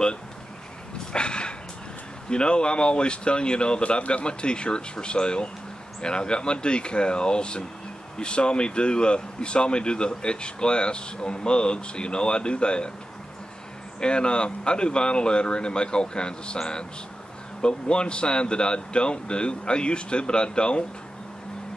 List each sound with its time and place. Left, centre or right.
1.1 s a sound: left
2.2 s speech: left
13.9 s speech: left